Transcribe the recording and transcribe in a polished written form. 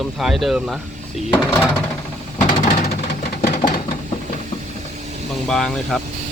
ท้ายเดิมนะ สีบางๆบางๆเลยครับ